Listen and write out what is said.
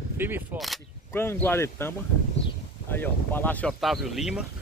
Firme e forte, Canguaretama. Aí, ó, Palácio Otávio Lima.